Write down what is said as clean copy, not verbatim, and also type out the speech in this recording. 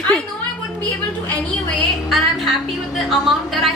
I know I wouldn't be able to anyway, and I'm happy with the amount that I